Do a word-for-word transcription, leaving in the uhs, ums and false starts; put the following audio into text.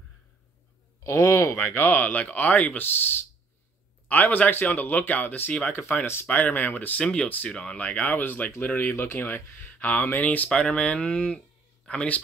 Oh my god, like I was, I was actually on the lookout to see if I could find a Spider-Man with a symbiote suit on. Like I was like literally looking like how many Spider-Man, how many